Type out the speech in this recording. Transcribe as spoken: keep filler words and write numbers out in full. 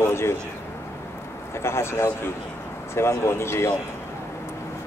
じゅう、高橋直樹、背番号にじゅうよん。